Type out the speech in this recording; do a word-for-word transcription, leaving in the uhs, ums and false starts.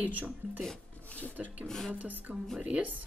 Taip, čia tarkim yra tas kambarys.